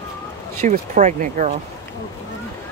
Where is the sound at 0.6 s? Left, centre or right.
Right.